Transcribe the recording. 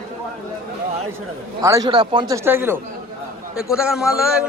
250 টাকা, 50 টাকা কিলো। এ কোথাকার মাল দাদা এগুলো?